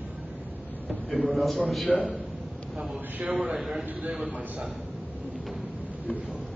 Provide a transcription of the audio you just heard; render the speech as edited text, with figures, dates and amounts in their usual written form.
Anyone else want to share? I will share what I learned today with my son. Beautiful.